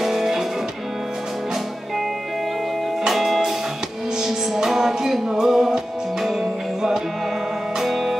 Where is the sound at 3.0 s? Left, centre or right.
Centre.